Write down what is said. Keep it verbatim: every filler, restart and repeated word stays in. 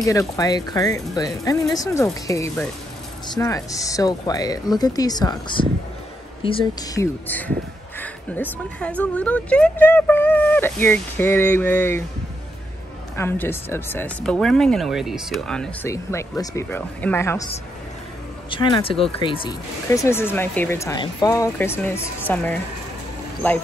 Get a quiet cart, but I mean, this one's okay, but it's not so quiet. Look at these socks. These are cute. And this one has a little gingerbread. You're kidding me. I'm just obsessed. But where am I gonna wear these to, honestly? Like, let's be real. In my house? Try not to go crazy. Christmas is my favorite time. Fall, Christmas, summer, life.